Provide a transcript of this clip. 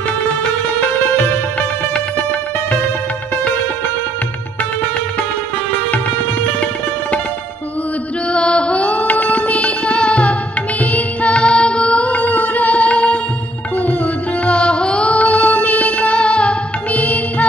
ক্ষুদ্র অহমিকা মিথ্যা গৌরব, ক্ষুদ্র অহমিকা মিথ্যা।